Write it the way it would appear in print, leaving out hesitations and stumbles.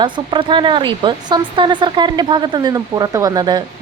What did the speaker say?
സുപ്രധാന അറിയിപ്പ് സംസ്ഥാന സർക്കാരിന്റെ ഭാഗത്തു നിന്നും പുറത്തു വന്നത്.